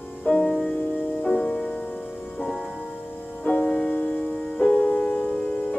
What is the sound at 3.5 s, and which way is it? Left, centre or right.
Music, left.